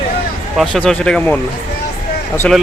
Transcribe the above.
500-600 টাকা মন। আসলে।